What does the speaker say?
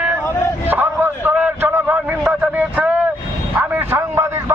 সর্বস্তরের জনগণ নিন্দা জানিয়েছে। আমি সাংবাদিক।